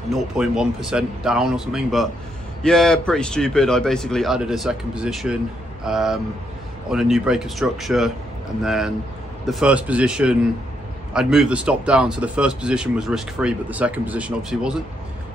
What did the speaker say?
0.1% down or something, but yeah, pretty stupid. I basically added a second position on a new break of structure, and then the first position, I'd moved the stop down, so the first position was risk-free, but the second position obviously wasn't.